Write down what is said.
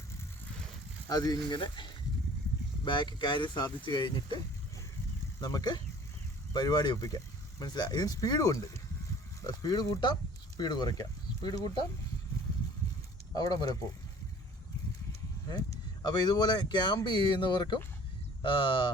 അതിങ്ങനെ ബാക്ക് കാര്യം സാധിച്ചു കഴിഞ്ഞിട്ട് നമുക്ക് പരിപാടി ഒപ്പിക്കാം. മനസ്സിലായി? ഇതിന് സ്പീഡും ഉണ്ട്. സ്പീഡ് കൂട്ടാം, സ്പീഡ് കുറയ്ക്കാം, സ്പീഡ് കൂട്ടാം, അവിടെ വരെ പോകും. അപ്പോൾ ഇതുപോലെ ക്യാമ്പ് ചെയ്യുന്നവർക്കും.